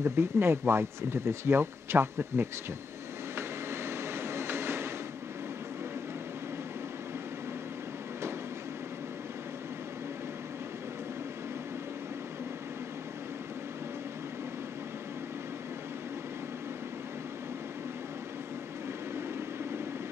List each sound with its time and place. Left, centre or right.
0.0 s speech: right
3.3 s vehicle: right